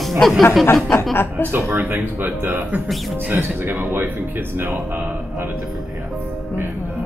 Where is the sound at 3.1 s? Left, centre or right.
Right.